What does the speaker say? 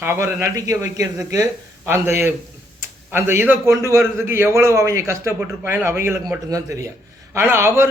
அவரை நடிக்க வைக்கிறதுக்கு அந்த அந்த இதை கொண்டு வர்றதுக்கு எவ்வளோ அவங்க கஷ்டப்பட்டிருப்பாங்கன்னு அவங்களுக்கு மட்டும்தான் தெரியும். ஆனால் அவர்